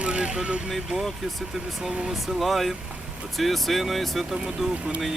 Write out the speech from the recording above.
Человеколюбный Бог еси, Тебе славу возсылаем, Отцу и Сыну и Святому Духу, ныне.